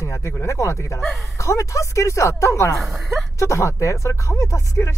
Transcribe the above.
になってくるよね、こうなってきたら。亀助ける必要あったんかな。ちょっと待って、それ亀助ける。